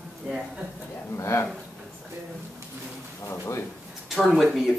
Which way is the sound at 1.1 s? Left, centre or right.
Left.